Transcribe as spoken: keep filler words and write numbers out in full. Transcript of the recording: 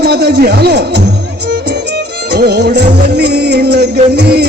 માતાજી, હાલો. ખોડલની લગની.